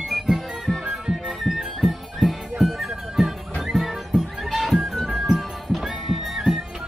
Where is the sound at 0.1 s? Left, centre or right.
Centre.